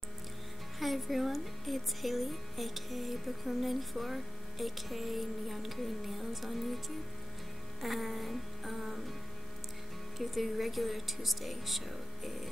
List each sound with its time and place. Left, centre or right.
0.7 s speech: centre
7.8 s speech: centre
10.1 s speech: centre